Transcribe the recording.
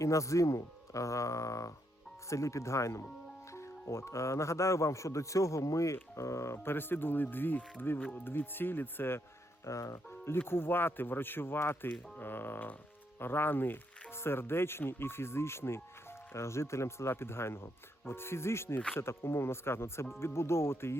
І на зиму в селі Підгайному. От, нагадаю вам, що до цього ми переслідували дві цілі: це лікувати, врачувати рани сердечні і фізичні жителям села Підгайного. От фізичні, це так умовно сказано, це відбудовувати.